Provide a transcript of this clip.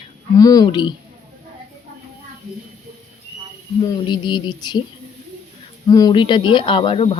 মৌরি দিয়ে দিচ্ছি। মৌরিটা দিয়ে আবারও।